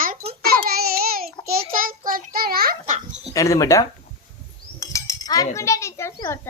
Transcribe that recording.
Teachers కొడతారా? ఏంటిది బిడ్డ? ఆడుకుంటే టీచర్స్ కొడతారు.